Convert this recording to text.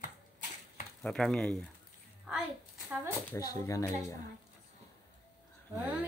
Olha pra mim aí, ó. Ai, tá vendo? Tá chegando aí, ó.